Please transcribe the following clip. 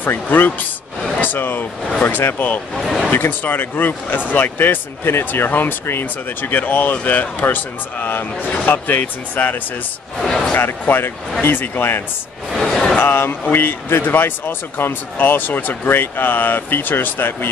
Different groups. So, for example, you can start a group like this and pin it to your home screen so that you get all of the person's updates and statuses at quite an easy glance. The device also comes with all sorts of great features that we